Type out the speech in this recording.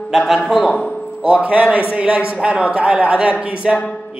Dhaqan xumo oo keenaysa Ilaahay subxaana wa tacaala cadaabkiisa.